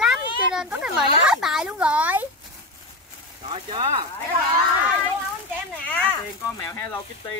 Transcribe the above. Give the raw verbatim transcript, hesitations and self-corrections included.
Lắm cho nên có cái mời là hết bài luôn rồi. Rồi chưa? Rồi, em nè. Tiên con mèo Hello Kitty.